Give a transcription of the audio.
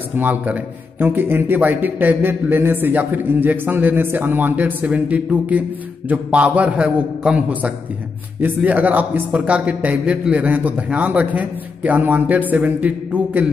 इस्तेमाल करें, क्योंकि एंटीबायोटिक टैबलेट लेने से या फिर इंजेक्शन लेने से अनवांटेड 72 की जो पावर है वो कम हो सकती है। इसलिए अगर आप इस प्रकार के टैबलेट ले रहे हैं तो ध्यान रखें कि अनवांटेड 72 के।